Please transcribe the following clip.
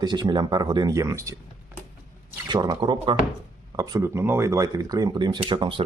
Тисяч мАч ємності. Чорна коробка, абсолютно новий. Давайте відкриємо, подивимося, що там всередині.